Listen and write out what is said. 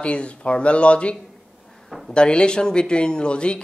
Is formal logic, the relation between logic.